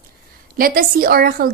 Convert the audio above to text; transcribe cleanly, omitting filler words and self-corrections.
Let us see oracle.